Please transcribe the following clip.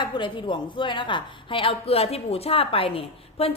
ผู้ใดที่ดวงซวยเนาะค่ะ ให้เอาเกลือที่บูชาไปเนี่ยเพิ่น